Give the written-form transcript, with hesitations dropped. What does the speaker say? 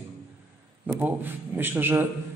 No bo myślę, że